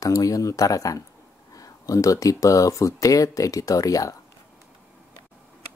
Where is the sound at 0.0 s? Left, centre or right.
Left.